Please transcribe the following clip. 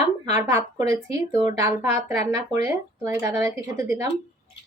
আর ভাত করেছি, তো ডাল ভাত রান্না করে তোমাদের দাদাভাইকে খেতে দিলাম।